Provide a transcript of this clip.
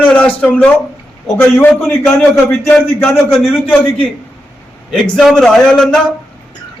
రాష్ట్రంలో ఒక యువకునికి కానీ, ఒక విద్యార్థికి కానీ, ఒక నిరుద్యోగికి ఎగ్జామ్ రాయాలన్నా,